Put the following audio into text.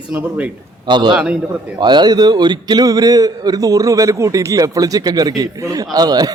Reasonable rate. അതാണ് ഇതിന്റെ പ്രത്യേകത. അതായത് ഇത് ഒരിക്കലും ഇവര് ഒരു 100 രൂപയിൽ കൂട്ടിയിട്ടില്ല എപ്പോഴും ചിക്കൻ കറിക്ക്. അതെ.